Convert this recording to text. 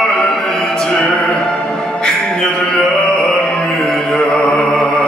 Не для меня.